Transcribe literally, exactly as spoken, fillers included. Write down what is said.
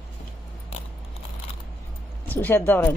చూసేద్దాం రండి.